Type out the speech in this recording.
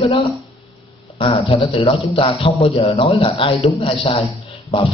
Cái đó. Thành ra từ đó chúng ta không bao giờ nói là ai đúng ai sai, mà.